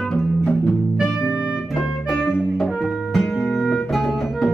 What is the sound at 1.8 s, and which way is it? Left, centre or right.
Music, centre.